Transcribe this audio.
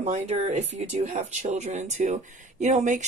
Reminder, if you do have children, to, you know, make